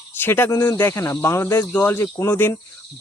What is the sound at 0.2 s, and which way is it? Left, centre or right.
Speech, left.